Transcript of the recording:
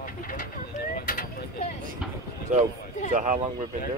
So how long we've been doing?